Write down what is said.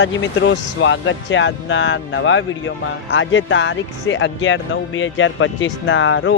મિત્રો, સ્વાગત છે આજના નવા વિડીયોમાં. આજે તારીખ છે 11/9/2025ના રોજ.